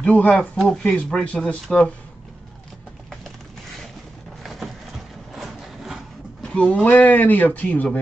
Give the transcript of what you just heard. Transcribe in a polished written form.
Do have full case breaks of this stuff. Plenty of teams available.